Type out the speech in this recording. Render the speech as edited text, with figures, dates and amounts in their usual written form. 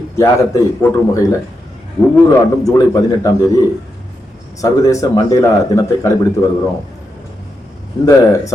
தியாகத்தை போற்றும் வகையில் ஒவ்வொரு ஆண்டும் ஜூலை 18ஆம் தேதி சர்வதேச மண்டேலா தினத்தை கடைபிடித்து வருகிறோம். இந்த